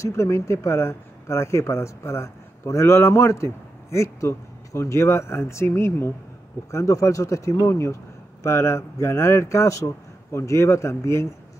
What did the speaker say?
Simplemente ¿para qué? Para ponerlo a la muerte. Esto conlleva en sí mismo, buscando falsos testimonios para ganar el caso, conlleva también